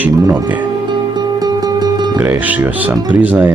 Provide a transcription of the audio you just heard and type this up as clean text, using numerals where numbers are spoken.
Mnoge. Grešio sam, priznajem.